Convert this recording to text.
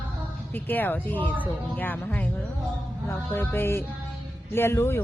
พี่แก้วที่ส่งยามาให้ก็เราเคยไป เรียนรู้อยู่